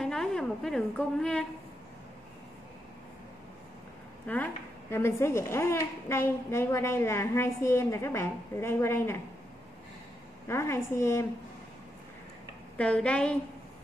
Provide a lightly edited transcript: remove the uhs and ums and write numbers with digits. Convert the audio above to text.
Nói theo một cái đường cung ha. Đó, rồi mình sẽ vẽ ha. Đây, đây qua đây là 2 cm nè các bạn, từ đây qua đây nè. Đó, 2 cm. Từ đây.